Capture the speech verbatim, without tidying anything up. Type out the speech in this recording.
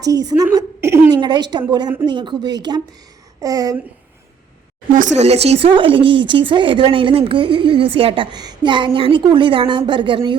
Cheese നമ്മൾ നിങ്ങളുടെ ഇഷ്ടം പോലെ നിങ്ങൾക്ക് ഉപയോഗിക്കാം. മൊസറല്ല ചീസോ അല്ലെങ്കിൽ ഈ ചീസോ ഏത് വേണമെങ്കിലും നിങ്ങൾക്ക് യൂസ് ചെയ്യാം കേട്ടോ. ഞാൻ ഞാൻ കൂടുതൽ ഇതാണ് ബർഗറിന്.